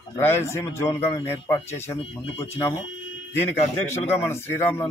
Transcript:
రాయలసీమ జోన్గా మేము ఏర్పాటు చేసేందుకు ముందుకు వచ్చినాము. దీనికి అధ్యక్షులుగా మన శ్రీరాములు.